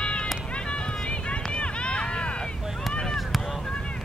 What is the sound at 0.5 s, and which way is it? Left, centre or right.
Run, left.